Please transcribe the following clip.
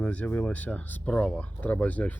З'явилася справа. Треба зняти.